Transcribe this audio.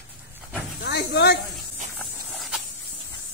Nice, Bert!